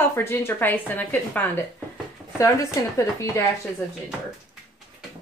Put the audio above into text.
For ginger paste and I couldn't find it. So I'm just going to put a few dashes of ginger.